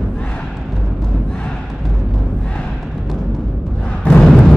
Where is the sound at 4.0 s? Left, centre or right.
Centre.